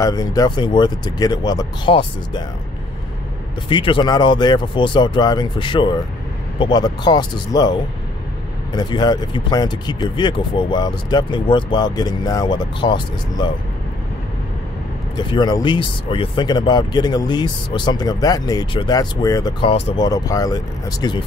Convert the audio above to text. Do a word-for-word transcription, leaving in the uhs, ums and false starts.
Definitely worth it to get it while the cost is down. The features are not all there for full self-driving for sure, but while the cost is low, and if you have, if you plan to keep your vehicle for a while, it's definitely worthwhile getting now while the cost is low. If you're in a lease or you're thinking about getting a lease or something of that nature, that's where the cost of autopilot, excuse me,